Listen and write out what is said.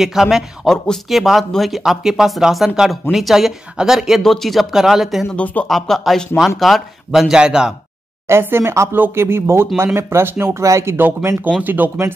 रेखा में, और उसके बाद जो है कि आपके पास राशन कार्ड होनी चाहिए। अगर ये दो चीज आप करा लेते हैं तो दोस्तों आपका आयुष्मान कार्ड बन जाएगा। ऐसे में आप लोग के भी बहुत मन में प्रश्न उठ रहा है कि डॉक्यूमेंट कौन सी डॉक्यूमेंट।